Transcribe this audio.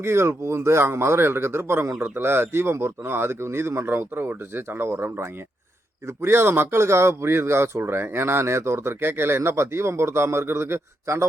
சங்கிகள் புகுந்து அங்கே மதுரையில் இருக்க திருப்பரங்குன்றத்தில் தீபம் பொருத்தணும், அதுக்கு நீதிமன்றம் உத்தரவு விட்டுச்சு, சண்டை போடுறோன்றாங்க. இது புரியாத மக்களுக்காக புரியறதுக்காக சொல்கிறேன். ஏன்னா நேற்று ஒருத்தர் கேட்கல, என்னப்பா தீபம் பொருத்தாமல் இருக்கிறதுக்கு சண்டை.